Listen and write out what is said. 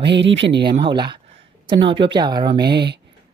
ဟေဒီဖြစ်နေတယ်မဟုတ်လား။ကျွန်တော်ပြောပြပါတော့မယ်။